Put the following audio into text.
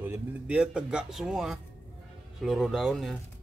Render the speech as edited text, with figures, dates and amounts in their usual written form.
Jadi dia tegak semua seluruh daunnya.